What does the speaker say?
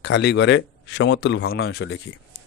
খালি ঘরে সমতুল ভগ্নাংশ লিখি।